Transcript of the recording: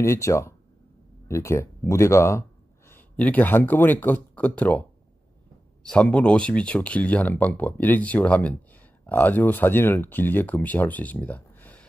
있죠. 이렇게 무대가 이렇게 한꺼번에 끝으로 3분 52초로 길게 하는 방법, 이런 식으로 하면 아주 사진을 길게 금시할 수 있습니다.